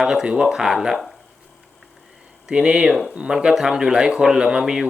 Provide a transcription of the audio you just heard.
ก็ถือว่าผ่านแล้ว ทีนี้มันก็ทำอยู่หลายคนแหละมามีอยู่